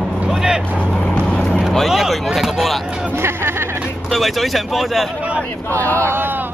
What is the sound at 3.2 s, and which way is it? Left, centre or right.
Speech, right.